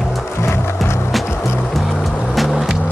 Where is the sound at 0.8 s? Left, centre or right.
Left.